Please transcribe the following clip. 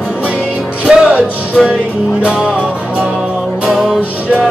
We could trade our hollow.